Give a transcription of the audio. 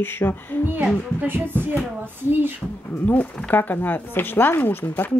Еще. Нет, вот насчет серого слишком. Ну, как она сочла нужным, так и.